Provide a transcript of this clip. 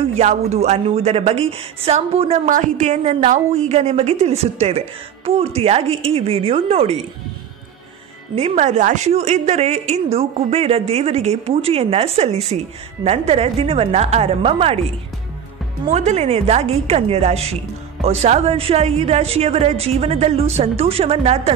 ಯಾವುದು ಅನ್ನುವುದರ ಬಗ್ಗೆ ಸಂಪೂರ್ಣ ಮಾಹಿತಿಯನ್ನು ನಾವು ಈಗ ನಿಮಗೆ ತಿಳಿಸುತ್ತೇವೆ. ಪೂರ್ತಿಯಾಗಿ ಈ ವಿಡಿಯೋ ನೋಡಿ. ನಿಮ್ಮ ರಾಶಿಯು ಇದ್ದರೆ ಇಂದು ಕುಬೇರ ದೇವರಿಗೆ ಪೂಜೆಯನ್ನ ಸಲ್ಲಿಸಿ ನಂತರ ದಿನವನ್ನ ಆರಂಭ ಮಾಡಿ. ಮೊದಲನೆಯದಾಗಿ ಕನ್ಯಾ ರಾಶಿ. ಹೊಸ ವರ್ಷ ಈ ರಾಶಿಯವರ ಜೀವನದಲ್ಲೂ ಸಂತೋಷವನ್ನ.